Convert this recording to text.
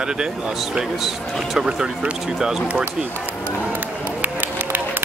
Today, Las Vegas, October 31st, 2014.